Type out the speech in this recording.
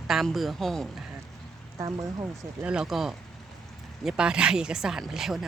ตามเบอร์ห้องนะคะ ตามเบอร์ห้องเสร็จแล้วเราก็ ยายปาได้เอกสารมาแล้วนะ